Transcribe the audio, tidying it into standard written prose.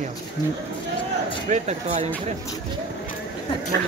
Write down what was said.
तक तो आ जाएंगे।